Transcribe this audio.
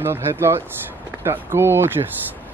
On headlights, that gorgeous.